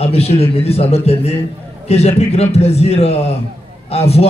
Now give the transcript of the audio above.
À monsieur le ministre, à notre aîné, que j'ai pris grand plaisir à voir.